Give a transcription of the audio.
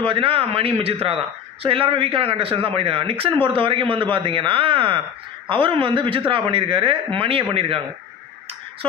பார்த்தீங்கன்னா மணி விசித்ரா தான். ஸோ எல்லாருமே வீக்கான கண்டஸ்டன்ஸ் தான் பண்ணியிருக்காங்க. நிக்சன் பொறுத்த வரைக்கும் வந்து பார்த்தீங்கன்னா அவரும் வந்து விசித்ரா பண்ணியிருக்காரு, மணியை பண்ணியிருக்காங்க. ஸோ